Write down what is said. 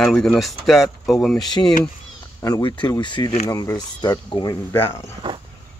And we're gonna start our machine and wait till we see the numbers start going down.